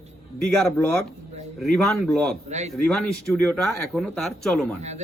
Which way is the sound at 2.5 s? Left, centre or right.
Right.